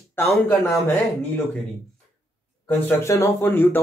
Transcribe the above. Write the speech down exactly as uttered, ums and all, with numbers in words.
Town का नाम है Nilokheri. Construction of a new town.